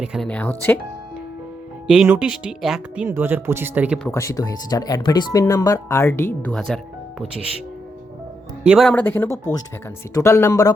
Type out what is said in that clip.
এখানে নেওয়া হচ্ছে। এই নোটিশটি 1/3/2025 তারিখে প্রকাশিত হয়েছে, যার advertisement number RD 2025। এবার আমরা দেখে নেব post vacancy. Total number of